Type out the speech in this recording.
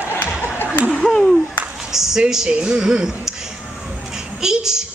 Sushi. Mm-hmm. Each